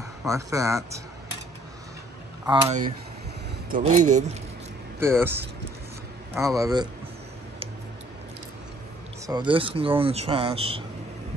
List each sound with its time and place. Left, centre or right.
0.3 s speech: centre
2.4 s speech: centre
3.7 s speech: right
5.0 s speech: centre
9.2 s speech: centre